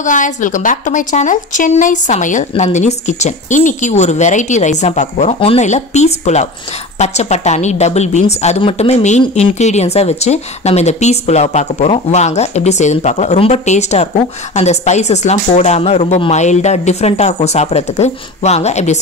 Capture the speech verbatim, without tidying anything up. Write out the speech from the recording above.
Guys, welcome back to my channel Chennai சமையல் Nandini's kitchen. இன்னைக்கு ஒரு வெரைட்டி ரைஸ் தான் பார்க்க போகிறோம். ஒன்றும் இல்லை, பீஸ் புலாவ். பச்சை பட்டாணி, டபுள் பீன்ஸ், அது மட்டுமே மெயின் இன்க்ரீடியன்ஸாக வச்சு நம்ம இந்த பீஸ் புலாவ் பார்க்க போகிறோம். வாங்க எப்படி செய்யுதுன்னு பார்க்கலாம். ரொம்ப டேஸ்ட்டாக இருக்கும். அந்த ஸ்பைசஸ்லாம் போடாமல் ரொம்ப மைல்டாக டிஃப்ரெண்ட்டாக இருக்கும் சாப்பிட்றதுக்கு. வாங்க எப்படி.